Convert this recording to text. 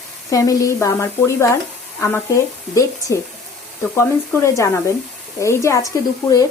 Family বা আমার পরিবার আমাকে দেখছে, তো কমেন্টস করে জানাবেন। এই যে আজকে দুপুরে।